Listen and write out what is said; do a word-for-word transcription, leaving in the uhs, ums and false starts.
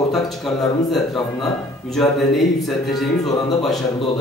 Ortak çıkarlarımız etrafında mücadeleyi yükselteceğimiz oranda başarılı olacağız.